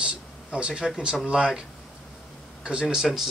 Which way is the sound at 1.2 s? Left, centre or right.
Centre.